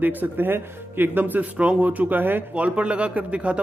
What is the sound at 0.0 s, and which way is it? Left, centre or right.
Speech, right.